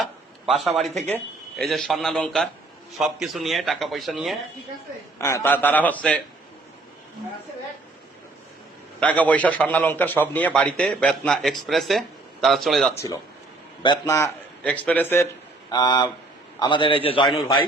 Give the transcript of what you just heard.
বাসা বাড়ি থেকে এই যে স্বর্ণালঙ্কার সবকিছু নিয়ে, টাকা পয়সা নিয়ে, হ্যাঁ, তারা হচ্ছে টাকা পয়সা স্বর্ণালঙ্কার সব নিয়ে বাড়িতে বেতনা এক্সপ্রেসে তারা চলে যাচ্ছিল। বেতনা এক্সপ্রেসের আমাদের এই যে জয়নুল ভাই।